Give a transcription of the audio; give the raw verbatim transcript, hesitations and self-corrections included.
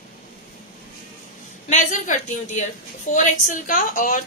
Major करती हूँ dear, four XL का और।